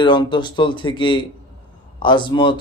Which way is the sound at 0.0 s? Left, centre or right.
Centre.